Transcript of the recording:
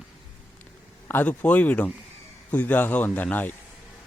அது போய்விடும். புதிதாக வந்த நாய்.